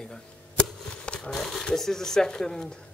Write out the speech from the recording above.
Alright, this is the second.